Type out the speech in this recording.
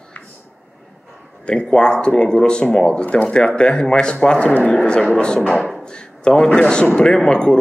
Tem quatro, a grosso modo. Então tem a Terra e mais quatro níveis, a grosso modo. Então tem a Suprema Coroa.